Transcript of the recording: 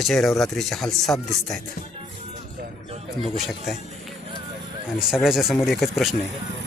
चेहऱ्यावर रात्रीचे हाल साफ दिसत आहेत, बघू शकताय. आणि सगळ्याच्या समोर एकच प्रश्न आहे.